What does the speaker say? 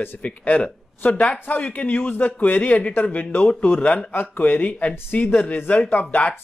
Specific error. So that's how you can use the query editor window to run a query and see the result of that.